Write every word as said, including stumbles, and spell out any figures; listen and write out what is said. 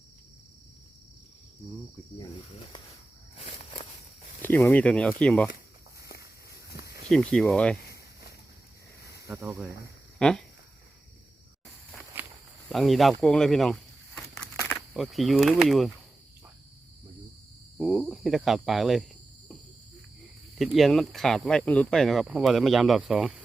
อืมกุดอย่างนี้เด้อ ขี้มก็มีตัวนี้เอาขี้มบ่ ขี้มขี้บ่เลย ตาโตไป ฮะ หลังนี้ดาบโกงเลยพี่น้อง โอ้ขี่อยู่หรือไม่อยู่ มาอยู่ อู้มีแต่ขาดปากเลย ติดเอียนมันขาดไว้มันหลุดไปนะครับเพราะว่าแต่มายามรอบสอง